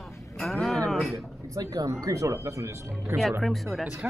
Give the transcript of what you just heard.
Yeah, I never heard of it. It's like cream soda. That's what it is. Cream soda. Yeah, Cream soda. It's kind